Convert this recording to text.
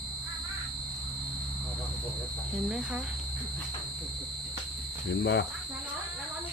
เห็นไหมคะ เห็นบ่